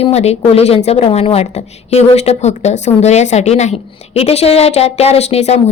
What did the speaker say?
मध्ये कोलेजनचं प्रमाण वाढतं. ही गोष्ट फक्त सौंदर्यासाठी नाही, इथे शरीराच्या त्या रचनेचा.